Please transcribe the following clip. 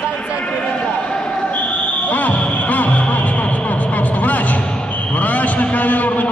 Стоп, стоп, стоп, стоп, стоп, стоп, стоп. Врач! Врач на ковер.